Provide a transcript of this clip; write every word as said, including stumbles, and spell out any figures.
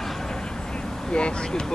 Yes, good.